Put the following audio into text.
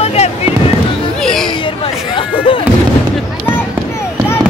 Happy new year.